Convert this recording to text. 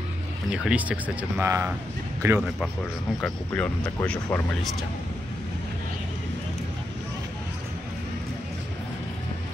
У них листья, кстати, на клены похожи. Ну, как у клена, такой же формы листья.